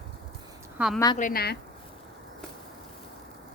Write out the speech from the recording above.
หอมมากเลยนะ